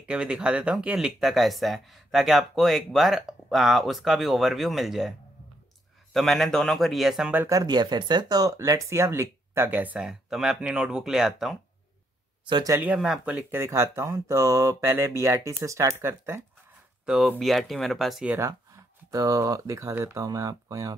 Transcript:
के भी दिखा देता हूँ कि ये लिखता कैसा है, ताकि आपको एक बार उसका भी ओवरव्यू मिल जाए। तो मैंने दोनों को रीअसेंबल कर दिया फिर से, तो let's see अब लिखता कैसा है। तो मैं अपनी नोटबुक ले आता हूँ। सो चलिए मैं आपको लिख के दिखाता हूँ। तो पहले BRT से स्टार्ट करते हैं। तो BRT मेरे पास ये रहा, तो दिखा देता हूँ मैं आपको यहाँ।